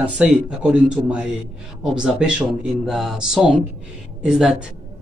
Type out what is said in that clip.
Say, according to my observation in the song, is that.